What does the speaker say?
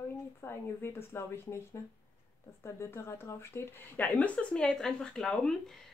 Ich nicht zeigen. Ihr seht es, glaube ich, nicht, ne? Dass da Litera drauf steht. Ja, ihr müsst es mir jetzt einfach glauben.